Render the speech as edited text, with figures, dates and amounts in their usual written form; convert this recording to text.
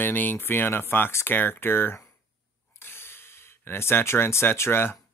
Winning Fiona Fox character, and etc., etc.